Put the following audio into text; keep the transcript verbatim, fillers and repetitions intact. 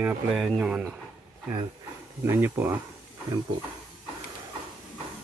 Applyan yung ano. Yan. Tignan niyo po ah. Yan po.